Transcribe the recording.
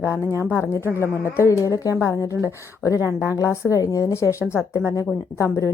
കാരണം ഞാൻ പറഞ്ഞിട്ടുണ്ടല്ലോ, മുന്നത്തെ വീഡിയോയിലൊക്കെ ഞാൻ പറഞ്ഞിട്ടുണ്ട്, ഒരു 2ാം ക്ലാസ് കഴിഞ്ഞതിന് ശേഷം സത്യം പറഞ്ഞ തമ്പുരുവിനെ.